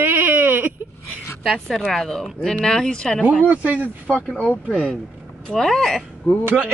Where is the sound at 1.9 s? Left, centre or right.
Centre.